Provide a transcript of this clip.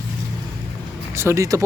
So dito po.